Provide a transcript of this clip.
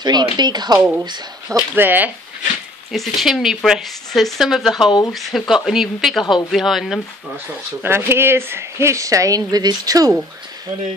Three big holes up there is a chimney breast, so some of the holes have got an even bigger hole behind them. Oh, that's not so Now here's Shane with his tool. Ready?